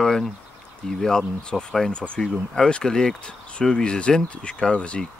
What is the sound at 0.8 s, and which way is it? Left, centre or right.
Speech, centre.